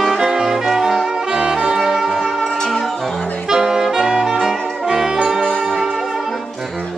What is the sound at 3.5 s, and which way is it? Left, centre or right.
Saxophone, centre.